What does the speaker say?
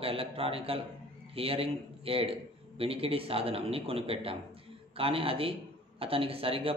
Electronical hearing aid వినికిడి సాధనంని కొనిపెట్టాం. కానీ అది అతనికి సరిగ్గా.